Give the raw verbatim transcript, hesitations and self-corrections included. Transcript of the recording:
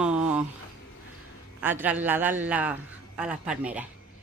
A trasladarla a las palmeras.